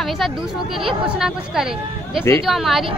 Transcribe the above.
हमेशा दूसरों के लिए कुछ ना कुछ करे, जैसे जो हमारी।